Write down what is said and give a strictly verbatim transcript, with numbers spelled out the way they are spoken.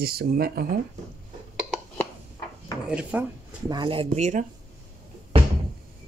السماق اهو، وقرفة معلقة كبيرة.